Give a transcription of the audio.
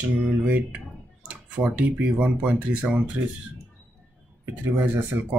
We will wait for TP 1.373 with revised SL call.